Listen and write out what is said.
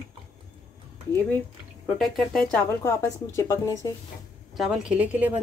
ये भी प्रोटेक्ट करता है चावल को आपस में चिपकने से, चावल खिले खिले बन।